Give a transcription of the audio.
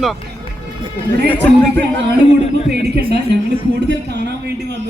ഇവിടെ ചോദിക്കുകയാണ്, ആള് കൂടുമ്പോ പേടിക്കണ്ട, ഞങ്ങൾ കൂടുതൽ കാണാൻ വേണ്ടി വന്നു.